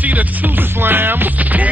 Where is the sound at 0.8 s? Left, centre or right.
Right.